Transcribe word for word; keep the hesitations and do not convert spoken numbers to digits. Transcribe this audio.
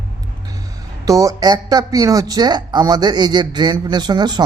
তো একটা পিন হচ্ছে আমাদের এই যে ড্রেন পিনের সঙ্গে।